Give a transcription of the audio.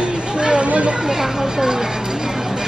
Tsura mo, look, mukha kang Korean.